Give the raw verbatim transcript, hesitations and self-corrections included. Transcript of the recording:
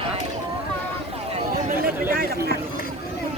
มันเล่นไม่ได้หรอกค่ะ